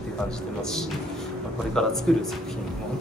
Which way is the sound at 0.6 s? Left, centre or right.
Centre.